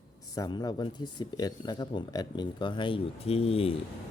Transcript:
สำหรับวันที่ 11 นะครับผมแอดมินก็ให้อยู่ที่